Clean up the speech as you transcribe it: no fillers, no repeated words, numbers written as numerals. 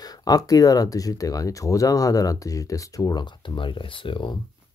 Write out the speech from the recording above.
아끼다란 뜻일 때가 아니 저장하다란 뜻일 때 store랑 같은 말이라 했어요.